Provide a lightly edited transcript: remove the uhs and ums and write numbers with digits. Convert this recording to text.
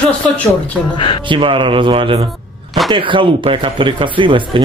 Осточортіло. Хібара розвалена. А ти як халупа, яка перекосилась.